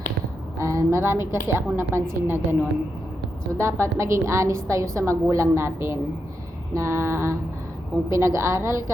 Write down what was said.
Marami kasi akong napansin na ganun. So, dapat maging honest tayo sa magulang natin na kung pinag-aaral ka,